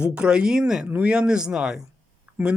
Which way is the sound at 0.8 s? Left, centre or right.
Right.